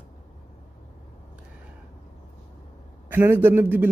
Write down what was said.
احنا نقدر نبدي.